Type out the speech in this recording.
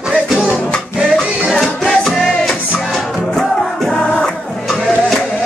De tu querida presencia, comandante.